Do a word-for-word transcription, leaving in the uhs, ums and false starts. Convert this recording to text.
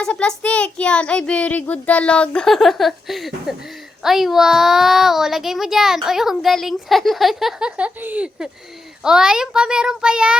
Sa plastic. Yan. Ay, very good talaga. Ay, wow. O, lagay mo dyan. Ay, ang galing talaga. O, ayun pa, meron pa yan.